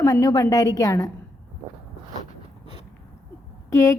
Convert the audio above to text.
Manu ഭണ്ഡാരിക്കാണ്. K.